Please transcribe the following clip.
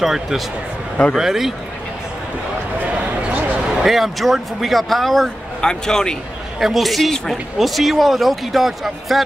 Start this one. Okay. Ready? Hey, I'm Jordan from We Got Power. I'm Tony. And we'll see you all at Okidoke's Fat